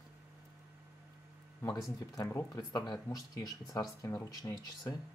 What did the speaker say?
Магазин VIPTime.ru представляет мужские швейцарские наручные часы.